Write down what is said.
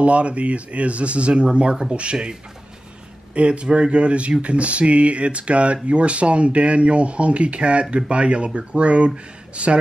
A lot of these is this is in remarkable shape. It's very good. As you can see, it's got Your Song, Daniel, Honky Cat, Goodbye Yellow Brick Road, Saturday.